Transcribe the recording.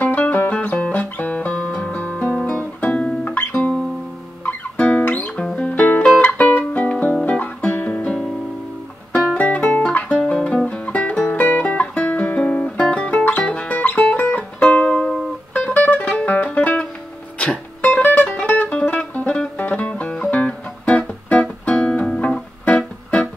(no speech)